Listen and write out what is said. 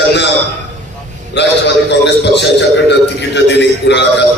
त्यांना राष्ट्रवादी काँग्रेस पक्षाच्याकडनं तिकीट दिली कुणाला.